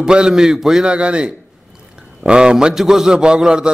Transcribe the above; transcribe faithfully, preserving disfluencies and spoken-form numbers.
రూపాయలు మీ పోయినా కానీ మంచి కోసమే పాకులాడతారు.